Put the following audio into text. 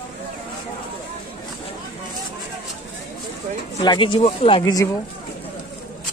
ଲାଗିଯିବ, ଲାଗିଯିବ।